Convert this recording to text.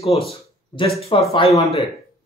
Course just for 500.